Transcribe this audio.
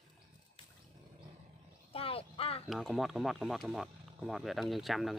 ចៃអា ណកុំអត់កុំអត់កុំអត់កុំអត់កុំអត់វាដឹងយើងចាំនឹង។